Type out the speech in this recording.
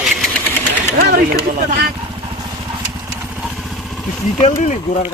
তুই কি তেল দিলি গোড়ার?